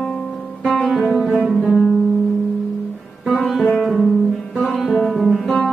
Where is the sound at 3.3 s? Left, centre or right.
Centre.